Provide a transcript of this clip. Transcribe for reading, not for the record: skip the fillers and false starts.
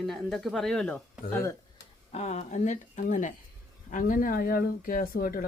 പിന്നെ എന്തൊക്കെ പറയുമല്ലോ അത്. എന്നിട്ട് അങ്ങനെ അയാൾ കേസുമായിട്ട്.